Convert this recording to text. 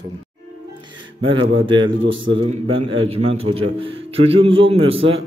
Merhaba değerli dostlarım, ben Ercüment Hoca. Çocuğunuz olmuyorsa